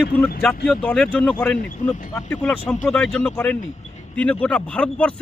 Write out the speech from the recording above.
কোনো জাতীয় দলের জন্য করেননি, কোনো পার্টিকুলার সম্প্রদায়ের জন্য করেননি, তিনি গোটা ভারতবর্ষের।